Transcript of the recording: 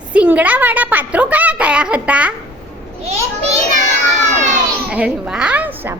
શિંગડાવાળા પાત્રો કયા કયા હતા? અરે વાહ!